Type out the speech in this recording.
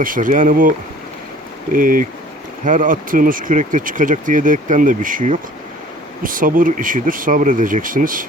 Arkadaşlar yani bu her attığınız kürekte çıkacak diye de bir şey yok. Bu sabır işidir. Sabredeceksiniz.